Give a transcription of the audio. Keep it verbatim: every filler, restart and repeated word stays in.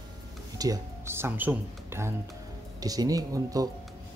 Ini dia Samsung. Dan di sini untuk